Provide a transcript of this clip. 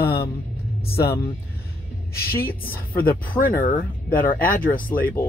Some sheets for the printer that are address labels.